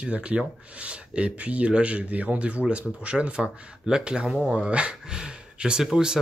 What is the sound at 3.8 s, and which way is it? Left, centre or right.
Speech, centre.